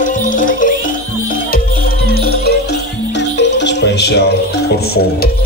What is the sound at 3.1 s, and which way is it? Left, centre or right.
Music, left.